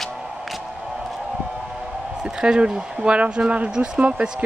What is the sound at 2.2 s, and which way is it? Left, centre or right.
Speech, centre.